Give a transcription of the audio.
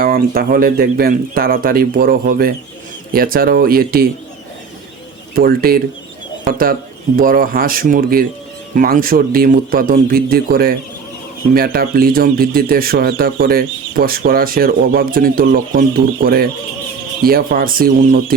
তাহলে দেখবেন তাড়াতাড়ি বড় হবে। এছাড়াও এটি পোলট্রির অর্থাৎ বড় হাঁস মুরগির মাংস ডিম উৎপাদন বৃদ্ধি করে, মেটাবলিজম বৃদ্ধিতে সহায়তা করে, ফসফরাসের অভাবজনিত লক্ষণ দূর করে, এফআরসি উন্নতি।